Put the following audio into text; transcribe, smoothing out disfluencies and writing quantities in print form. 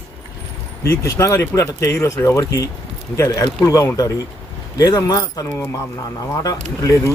మీ కృష్ణ గారు ఎప్పుడు అట్లా చేయరు అసలు ఎవరికి, ఇంకా హెల్ప్ఫుల్గా ఉంటారు. లేదమ్మా తను నా మాట లేదు.